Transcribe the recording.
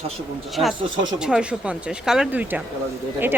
750, 650। 650। Colour দুইটা। এটা।